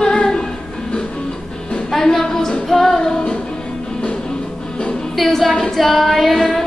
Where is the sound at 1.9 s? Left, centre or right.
Centre.